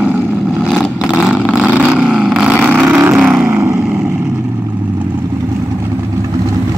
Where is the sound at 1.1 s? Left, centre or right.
Centre.